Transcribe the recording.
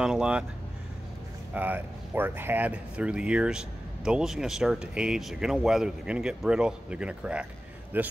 On a lot, or it had through the years. Those are going to start to age. They're going to weather. They're going to get brittle. They're going to crack. This